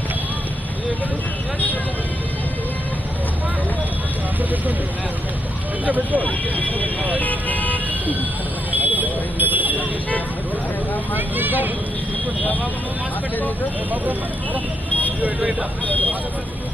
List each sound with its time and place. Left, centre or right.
6.2 s vehicle: left
8.7 s vehicle: right
11.1 s vehicle: right
15.9 s vehicle: left